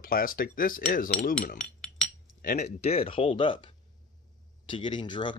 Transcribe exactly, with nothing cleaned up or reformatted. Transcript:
Plastic. This is aluminum, and it did hold up to getting drugged.